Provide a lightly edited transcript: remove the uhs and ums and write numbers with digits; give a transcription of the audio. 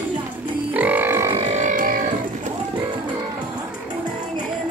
(no speech)